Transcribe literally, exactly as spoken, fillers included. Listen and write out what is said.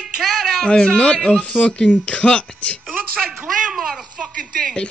Cat outside. I am not a fucking cat. It looks like grandma, the fucking thing.